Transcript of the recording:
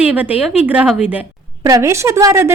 ದೇವತೆಯ ವಿಗ್ರಹವಿದೆ. ಪ್ರವೇಶ ದ್ವಾರದಲ್ಲಿ.